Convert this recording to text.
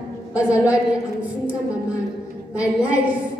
Bazalwane, angifuni ukuqamba amanga. My life.